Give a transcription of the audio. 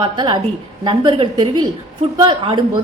பார்த்தால் அடி. நண்பர்கள் தெருவில் ஃபுட்பால் ஆடும்போது.